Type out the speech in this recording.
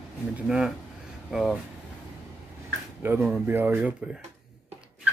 I mean tonight. The other one will be already up there.